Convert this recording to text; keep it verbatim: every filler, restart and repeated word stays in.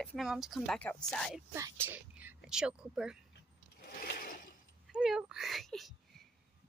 For my mom to come back outside, but let's show Cooper. Hello.